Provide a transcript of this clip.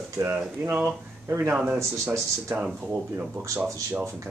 But you know, every now and then it's just nice to sit down and pull, you know, books off the shelf and kind